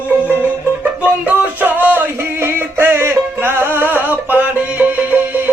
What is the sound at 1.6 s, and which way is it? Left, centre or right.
Music, right.